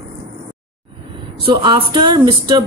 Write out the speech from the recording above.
So after Mr.